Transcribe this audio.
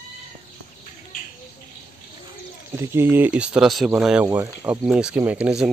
देखिए ये इस तरह से बनाया हुआ है। अब मैं इसके मैकेनिज़्म।